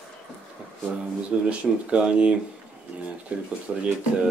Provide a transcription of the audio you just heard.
Tak my jsme v dnešním utkání chtěli potvrdit.